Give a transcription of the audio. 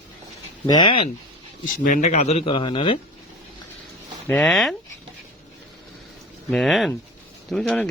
Van, ইস, ভ্যানটাকে আদরই করা হয় না রে। ভ্যান, ভ্যান, তুমি তো অনেক।